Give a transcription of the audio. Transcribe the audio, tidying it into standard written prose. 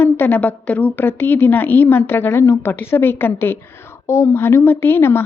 ಹನುಮಂತನ ಭಕ್ತರು ಪ್ರತಿದಿನ ಈ ಮಂತ್ರಗಳನ್ನು ಪಠಿಸಬೇಕಂತೆ. ಓಂ ಹನುಮತೇ ನಮಃ.